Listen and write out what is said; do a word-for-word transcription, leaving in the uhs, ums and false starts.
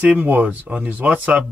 Same words on his WhatsApp.